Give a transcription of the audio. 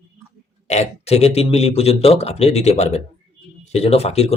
1 থেকে 3 মিলি পর্যন্ত আপনি দিতে পারবেন। সেজন্য ফাঁকির কোনো।